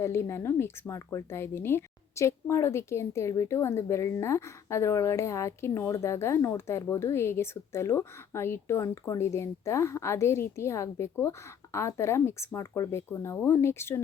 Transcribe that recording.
ಅಲ್ಲಿ ನಾನು ಮಿಕ್ಸ್ ಮಾಡ್ಕೊಳ್ತಾ ಇದ್ದೀನಿ. ಚೆಕ್ ಮಾಡೋದಕ್ಕೆ ಅಂತ ಹೇಳ್ಬಿಟ್ಟು ಒಂದು ಬೆರಳನ್ನ ಅದರೊಳಗಡೆ ಹಾಕಿ ನೋಡಿದಾಗ ನೋಡ್ತಾ ಇರ್ಬೋದು ಹೇಗೆ ಸುತ್ತಲೂ ಹಿಟ್ಟು ಅಂಟ್ಕೊಂಡಿದೆ ಅಂತ. ಅದೇ ರೀತಿ ಆಗಬೇಕು, ಆ ಥರ ಮಿಕ್ಸ್ ಮಾಡ್ಕೊಳ್ಬೇಕು ನಾವು. ನೆಕ್ಸ್ಟು.